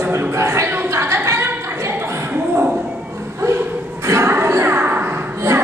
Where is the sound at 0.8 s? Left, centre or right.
Right.